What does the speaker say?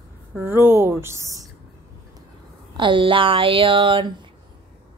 Roars. A lion.